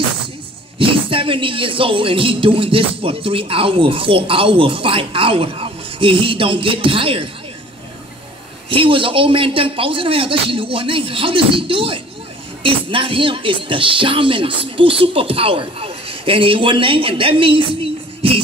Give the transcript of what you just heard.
He's 70 years old and he doing this for 3 hours, 4 hours, 5 hours. And he don't get tired. He was an old man. How does he do it? It's not him, it's the shaman's superpower. And he wasn't, and that means he's